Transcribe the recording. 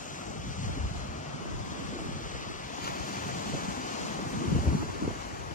(no speech)